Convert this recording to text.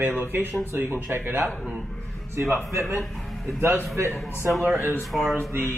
Bay location, so you can check it out and see about fitment. It does fit similar as far as the